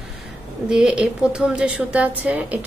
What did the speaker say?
দিয়ে এই প্রথম যে সুতা আছে এটা।